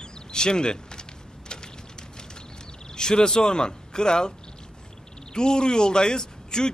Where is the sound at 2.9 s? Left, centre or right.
Centre.